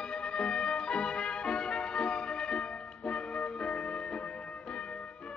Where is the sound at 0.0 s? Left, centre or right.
Centre.